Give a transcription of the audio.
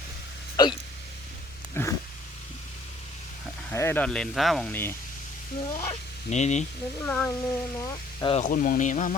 เอ้ย ให้ไอ้ดอนเล่นซะหม่องนี้ นี่ นี่ นี่ มองนี่แม่ เออ คุณหม่องนี้ มา ม